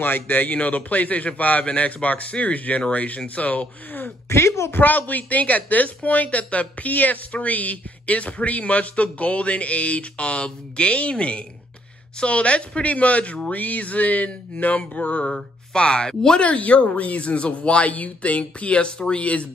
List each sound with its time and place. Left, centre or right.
0.0 s a man's voice: left
4.3 s a woman's voice: left
4.7 s a woman's voice: left
15.3 s speech: centre
16.4 s a woman's voice: left